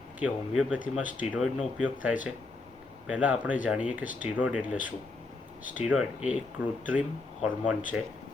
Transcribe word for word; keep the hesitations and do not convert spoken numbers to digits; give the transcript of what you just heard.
કે હોમિયોપેથીમાં સ્ટીરોઇડનો ઉપયોગ થાય છે? પહેલાં આપણે જાણીએ કે સ્ટીરોઇડ એટલે શું. સ્ટીરોઇડ એ એક કૃત્રિમ હોર્મોન છે.